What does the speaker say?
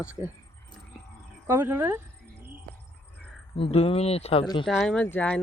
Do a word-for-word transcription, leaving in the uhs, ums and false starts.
আজকে কবে হলো রে? দুই মিনিট ছাব্বিশ। টাইম আর যায় না।